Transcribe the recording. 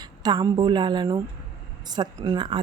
తాంబూలాలను.